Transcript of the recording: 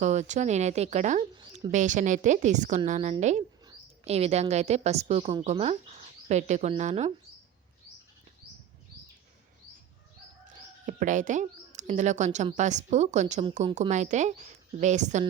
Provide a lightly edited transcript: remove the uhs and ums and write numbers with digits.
నేనైతే ఇక్కడ బేషన్ అయితే తీసుకున్నానండి. ఈ విధంగా అయితే పసుపు కుంకుమ పెట్టుకున్నాను. ఇప్పుడైతే ఇందులో కొంచెం పసుపు కొంచెం కుంకుమ అయితే వేస్తున్నాను.